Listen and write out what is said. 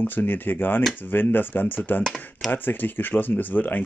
Funktioniert hier gar nichts. Wenn das Ganze dann tatsächlich geschlossen ist, wird ein